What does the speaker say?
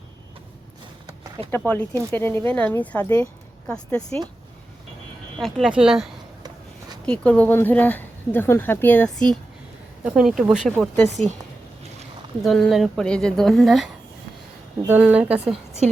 একটা পলিথিন পেরে নেবেন। আমি ছাদে কাচতেছি একলা একলা, কী করবো বন্ধুরা, যখন হাঁপিয়ে যাচ্ছি তখন একটু বসে পড়তেছি দোলনার উপরে। এই যে দোলনা, দোলনার কাছে।